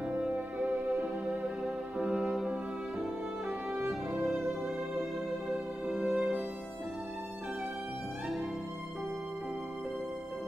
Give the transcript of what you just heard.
(no speech)